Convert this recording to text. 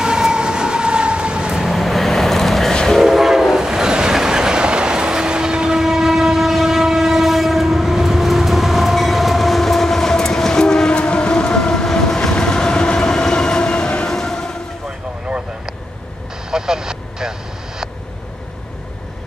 20's on the north end. 10.